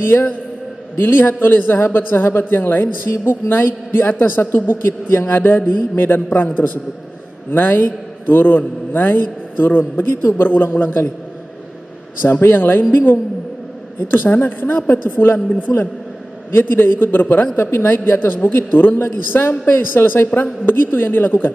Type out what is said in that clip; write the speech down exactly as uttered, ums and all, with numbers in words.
Dia dilihat oleh sahabat-sahabat yang lain sibuk naik di atas satu bukit yang ada di medan perang tersebut. Naik, turun, naik, turun. Begitu berulang-ulang kali. Sampai yang lain bingung. Itu sana kenapa tuh Fulan bin Fulan? Dia tidak ikut berperang tapi naik di atas bukit, turun lagi. Sampai selesai perang, begitu yang dilakukan.